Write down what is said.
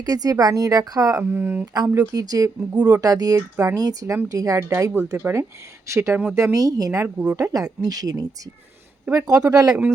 যে বানিয়ে রাখা আমলকির যে গুঁড়োটা দিয়ে বানিয়েছিলাম, যে হেয়ার ডাই বলতে পারেন, সেটার মধ্যে আমি এই হেনার গুঁড়োটা মিশিয়ে নিচ্ছি। এবার কতটা